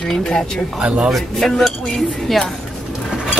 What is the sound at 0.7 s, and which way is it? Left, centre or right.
Speech, right.